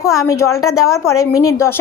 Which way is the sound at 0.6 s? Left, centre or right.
Left.